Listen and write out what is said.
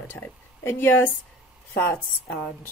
Type. And yes, fats and